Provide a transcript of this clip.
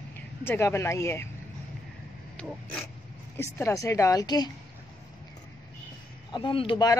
जगह बनाई है। तो इस तरह से डाल के अब हम दोबारा।